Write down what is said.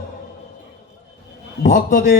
ভক্তদের।